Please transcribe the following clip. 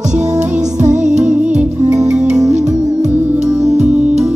Chơi say thành.